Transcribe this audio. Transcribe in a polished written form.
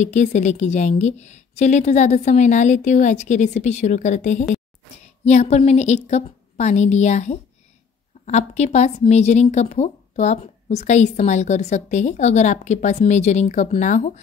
तरीके से लेके जाएंगे। चलिए तो ज़्यादा समय ना लेते हुए आज की रेसिपी शुरू करते हैं। यहाँ पर मैंने 1 कप पानी लिया है। आपके पास मेजरिंग कप हो तो आप उसका इस्तेमाल कर सकते हैं। अगर आपके पास मेजरिंग कप ना हो।